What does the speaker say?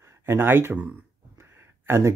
an item, and the